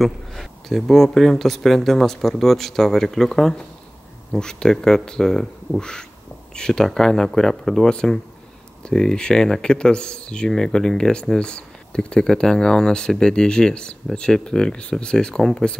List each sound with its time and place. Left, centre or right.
0.0 s speech: centre